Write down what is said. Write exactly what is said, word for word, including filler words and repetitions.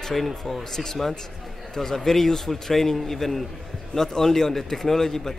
Training for six months. It was a very useful training, even not only on the technology, but.